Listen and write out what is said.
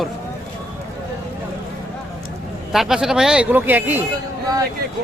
তার পাশেটা ভাইয়া, এগুলো কি একই?